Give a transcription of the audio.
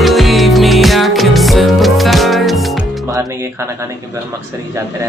Believe me, I can sympathize. बाहर नहीं गए खाना खाने, क्योंकि हम अक्सर ही जाते रहते।